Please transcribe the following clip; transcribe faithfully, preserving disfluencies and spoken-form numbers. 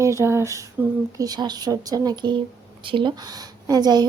কি সাজসজ্জা নাকি ছিল, যাই হোক।